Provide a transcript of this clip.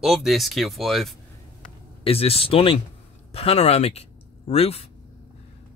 Of this Q5 is this stunning panoramic roof.